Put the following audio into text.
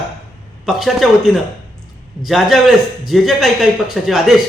पक्षाच्या वतीनं ज्या ज्या वेळेस जे जे काही काही पक्षाचे आदेश.